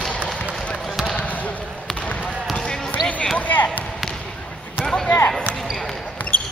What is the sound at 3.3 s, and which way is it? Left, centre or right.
Basketball bounce, left.